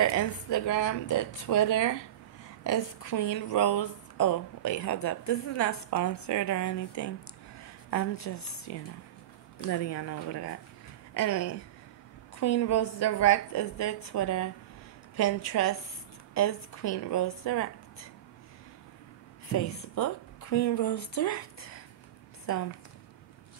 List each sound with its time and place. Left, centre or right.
0.0 s a woman's voice: left
19.5 s a woman's voice: left